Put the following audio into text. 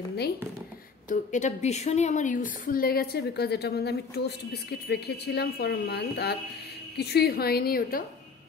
নেই। তো এটা ভীষণই আমার ইউজফুল লেগেছে, because এটার মধ্যে আমি টোস্ট বিস্কিট রেখেছিলাম for a month, আর কিছুই হয়নি ওটা।